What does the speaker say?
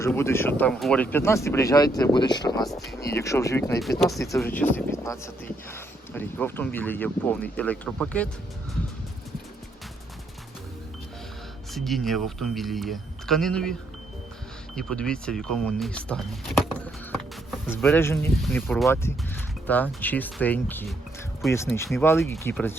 Може бути, що там говорять 15, приїжджайте, буде 14. Ні, якщо вже вікна є 15, це вже чистий 15 рік. В автомобілі є повний електропакет. Сидіння в автомобілі є тканинові. І подивіться, в якому вони стані. Збережені, не порваті та чистенькі. Поясничний валик, який працює.